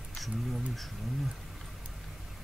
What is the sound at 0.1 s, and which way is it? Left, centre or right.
Speech, centre.